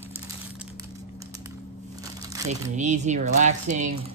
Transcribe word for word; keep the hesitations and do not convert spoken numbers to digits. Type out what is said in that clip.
Taking it easy, relaxing.